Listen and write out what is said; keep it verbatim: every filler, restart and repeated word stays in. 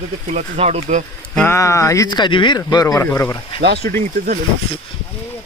ते फुलाचं झाड होतं. हा, हीच काय ती विहीर? बरोबर बरोबर. लास्ट शूटिंग इथेच झालं ना.